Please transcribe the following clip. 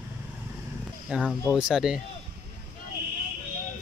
यहाँ बहुत सारे।